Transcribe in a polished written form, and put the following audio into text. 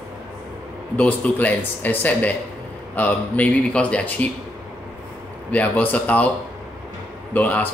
those two clans, except that maybe because they are cheap, they are versatile. Don't ask.